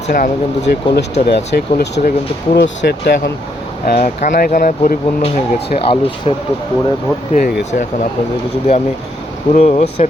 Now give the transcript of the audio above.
আমি কিন্তু যে কোলেস্টোরে আছে, এই কোলেস্টোরে কিন্তু পুরো সেটটা এখন কানায় কানায় পরিপূর্ণ হয়ে গেছে, আলুর সেট পড়ে ভর্তি হয়ে গেছে। এখন আপনাদেরকে যদি আমি পুরো সেট।